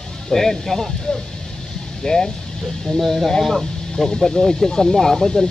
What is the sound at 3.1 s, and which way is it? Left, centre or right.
Speech, centre.